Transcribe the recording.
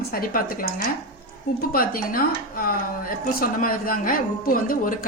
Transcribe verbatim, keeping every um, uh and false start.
சரி பார்த்துக்கலாங்க. உப்பு பார்த்தீங்கன்னா எப்போ சொன்ன மாதிரி தாங்க. உப்பு வந்து ஒரு.